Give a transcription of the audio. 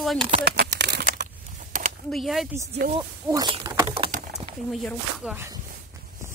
Ломиться. Но я это сделала. Ой, моя рука.